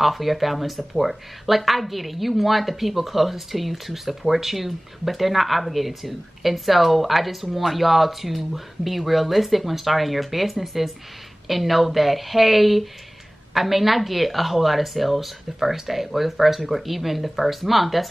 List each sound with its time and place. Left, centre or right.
0.0 s speech: centre